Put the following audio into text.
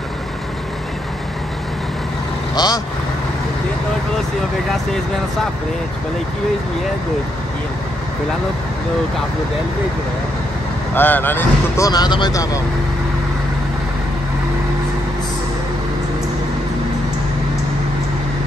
Hã? O Teta hoje falou assim, eu vejo vocês vendo na sua frente. Falei, que ex-mulher doido, pequeno. Foi lá no capô dela e beijou ela. É, nós nem escutou nada, mas tá bom.